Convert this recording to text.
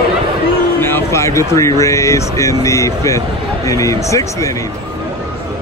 Now 5-3 Rays in the fifth inning, sixth inning.